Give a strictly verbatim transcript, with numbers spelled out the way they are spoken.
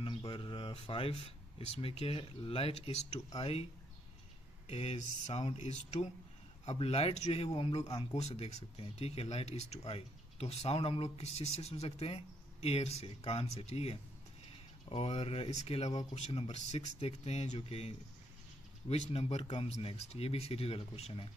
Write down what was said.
Number five, इसमें क्या है? Light is to eye as sound is to। अब लाइट जो है वो हम लोग आंखों से देख सकते हैं, ठीक है, light is to आई। तो साउंड हम लोग किस चीज़ से सुन सकते हैं? ईयर से, कान से, ठीक है। और इसके अलावा question number six देखते हैं जो कि which number comes next, ये भी सीरीज वाला क्वेश्चन है।